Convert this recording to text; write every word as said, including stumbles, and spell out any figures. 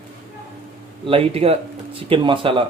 లైట్గా చికెన్ మసాలా.